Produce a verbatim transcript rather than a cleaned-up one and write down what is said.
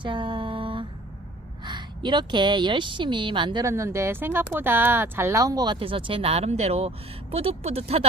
자, 이렇게 열심히 만들었는데 생각보다 잘 나온 것 같아서 제 나름대로 뿌듯뿌듯하다.